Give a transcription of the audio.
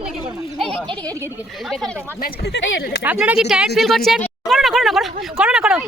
আপনারা কি tired feel করছেন? করো না, করো না, করো, করো না, করো।